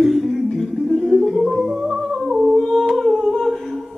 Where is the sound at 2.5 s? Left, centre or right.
Centre.